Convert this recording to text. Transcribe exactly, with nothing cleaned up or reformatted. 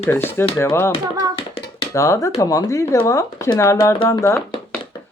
Karıştır, devam. Tamam. Daha da tamam değil, devam. Kenarlardan da.